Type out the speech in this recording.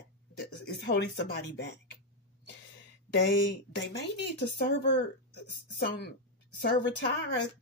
It's holding somebody back. They may need to sever some tithe.